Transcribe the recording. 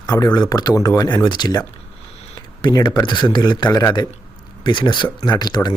അവിടെയുള്ളത് പുറത്തു കൊണ്ടുപോകാൻ അനുവദിച്ചില്ല. പിന്നീട് പ്രതിസന്ധികളിൽ തളരാതെ ബിസിനസ് നാട്ടിൽ തുടങ്ങി.